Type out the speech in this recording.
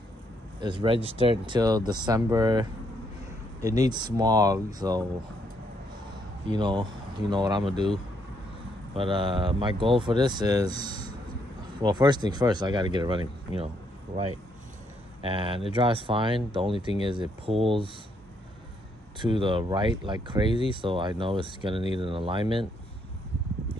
It's registered until December. It needs smog, so you know what I'm gonna do. But my goal for this is, well, first thing first, I gotta get it running, you know, right. And it drives fine. The only thing is it pulls to the right like crazy, so I know it's gonna need an alignment.